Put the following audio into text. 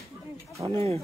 ཨ་ནི།